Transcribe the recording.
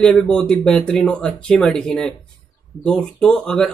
लिए भी बहुत ही बेहतरीन और अच्छी मेडिसिन है। दोस्तों अगर